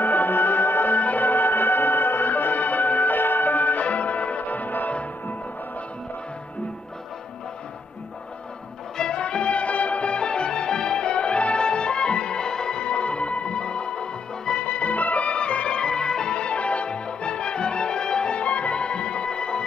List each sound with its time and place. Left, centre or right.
0.0 s music: left
8.9 s music: left
14.7 s music: left